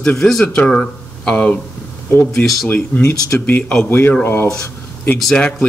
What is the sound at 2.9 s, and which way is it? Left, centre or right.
A man's voice, left.